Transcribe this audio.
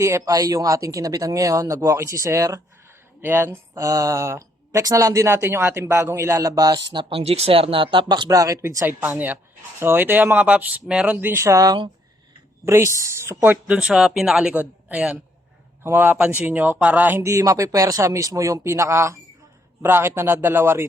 TFI yung ating kinabitan ngayon. Nag-walk-in si sir. Ayan. Flex na lang din natin yung ating bagong ilalabas na pang Gixxer na top box bracket with side pannier. So ito yung mga paps, meron din siyang brace support dun sa pinakalikod. Ayan. Kung mapapansin nyo, para hindi mapipwersa mismo yung pinaka bracket na nadalawa rito.